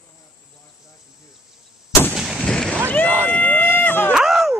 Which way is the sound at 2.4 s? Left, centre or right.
Centre.